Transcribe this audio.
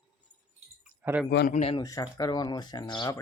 હરગવાનું ને એનું શાક કરવાનું છે ને આપણે.